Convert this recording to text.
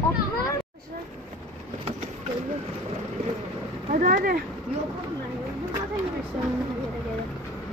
Hadi hadi. Yok oğlum, ben yoruldum zaten güneşten gele gele.